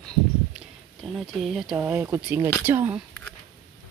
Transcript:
Cho nó thì cho của chị người cho.